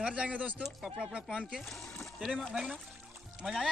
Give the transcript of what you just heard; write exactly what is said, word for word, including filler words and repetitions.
घर जाएंगे दोस्तों, कपड़ा वपड़ा पहन के। चलिए भाई ना, मजा आया।